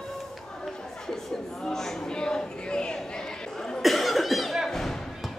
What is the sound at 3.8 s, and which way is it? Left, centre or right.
Cough, centre.